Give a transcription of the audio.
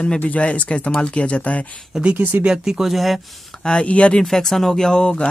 में भी जो है इसका इस्तेमाल किया जाता है। यदि किसी व्यक्ति को जो है ईयर इन्फेक्शन हो गया हो,